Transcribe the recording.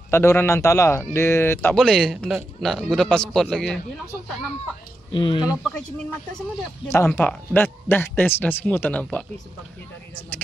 Tak ada orang hantar lah. Dia tak boleh nak guna pasport lagi. Dia langsung tak nampak. Kalau pakai cermin mata semua dia Tak nampak. Dah test dah semua tak nampak. Tapi sebab dia dari dalam.